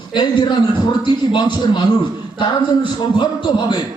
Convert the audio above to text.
এই গ্রামের প্রতিটি বংশের মানুষ তারা যেন সৌহার্দ্যভাবে।